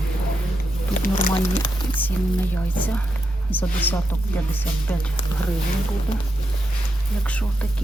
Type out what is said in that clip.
Тут нормальні ціни на яйця. За десяток 55 гривень буде, якщо такі.